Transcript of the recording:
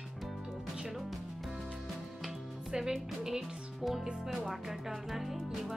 तो चलो 7 to 8 spoon इसमें वाटर डालना है। ये।